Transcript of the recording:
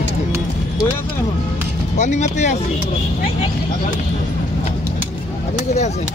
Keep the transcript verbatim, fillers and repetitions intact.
কই আছেন এখন? অনিমাতেই আছি। আপনি কোথায় আছেন?